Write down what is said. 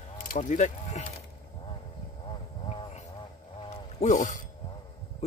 Còn gì đây? Ui dồi.